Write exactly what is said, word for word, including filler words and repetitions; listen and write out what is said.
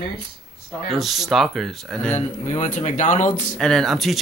Those stalkers, and, then, And then we went to McDonald's. And then I'm teaching.